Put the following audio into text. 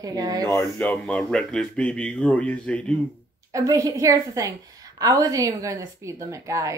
Okay, guys. You know I love my reckless baby girl. Yes, I do. But here's the thing. I wasn't even going the speed limit, guys.